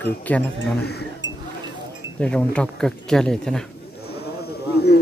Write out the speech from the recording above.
Cứ kia nó này để rong trọc cực kia này thế nào.